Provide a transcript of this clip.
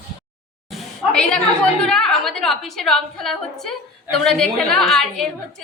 এই দেখো বন্ধুরা, আমাদের অফিসে রং খেলা হচ্ছে, তোমরা দেখে নাও। আর এ হচ্ছে।